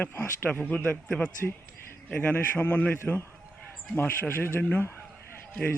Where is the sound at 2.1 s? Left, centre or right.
Left.